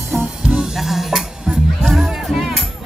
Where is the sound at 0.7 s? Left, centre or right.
Centre.